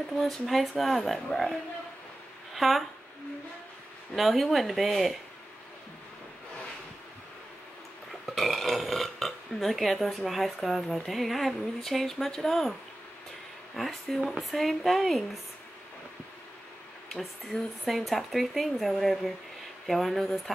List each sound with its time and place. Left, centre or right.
0.2 s speech: centre
4.1 s speech: centre
8.1 s speech: centre
13.7 s speech: centre
17.1 s speech: centre